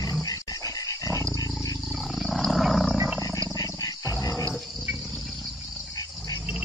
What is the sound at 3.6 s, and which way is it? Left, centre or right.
Wild animals, left.